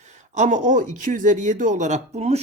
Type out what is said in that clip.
Ama o 2 üzeri 7 olarak bulmuş.